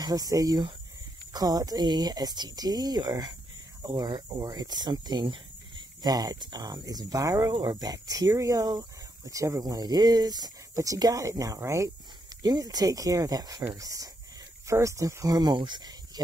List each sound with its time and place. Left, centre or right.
0.0 s speech: right
4.4 s speech: right
6.0 s speech: right
12.4 s speech: right
15.5 s speech: right